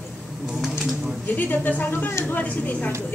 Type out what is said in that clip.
Jadi daftar saldo kan ada dua di sini, saldo.